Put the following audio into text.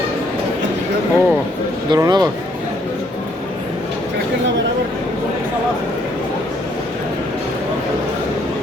Oo, drone'a bak.